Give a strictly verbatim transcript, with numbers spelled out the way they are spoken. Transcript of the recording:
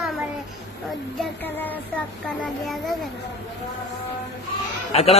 আমার অর্ধেক সবখানা দেওয়া গেছে। একনা।